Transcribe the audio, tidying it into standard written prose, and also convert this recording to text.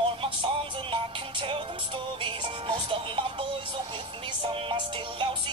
My songs and I can tell them stories. Most of my boys are with me, some are still out.